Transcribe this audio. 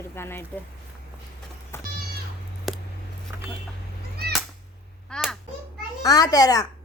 എടുക്കാനായിട്ട്. ആ തരാം.